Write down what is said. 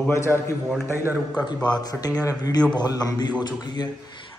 2x4 की wall tile और हुक्का की बात फिटिंग है। वीडियो बहुत लंबी हो चुकी है।